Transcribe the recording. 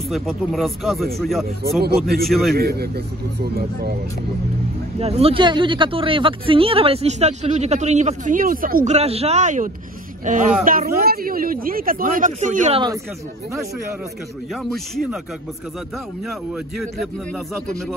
И потом рассказывать, что я свободный человек. Конституционное право. Но те люди, которые вакцинировались, они считают, что люди, которые не вакцинируются, угрожают здоровью людей, которые Знаете, что я вам вакцинировались. Расскажу? Знаешь, что я расскажу? Я мужчина, как бы сказать, да, у меня 9 лет назад умерла.